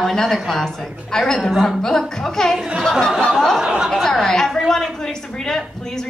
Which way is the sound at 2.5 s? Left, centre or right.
Centre.